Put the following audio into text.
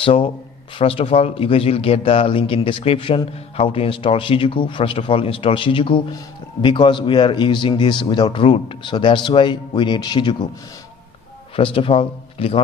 So first of all, you guys will get the link in description how to install Shizuku. First of all, install Shizuku, because we are using this without root, so that's why we need Shizuku. First of all, click on.